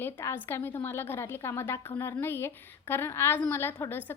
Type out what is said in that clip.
आज काय मी तुम्हाला घरातली कामं दाखवणार नाही आहे, कारण आज मला थोडंसं.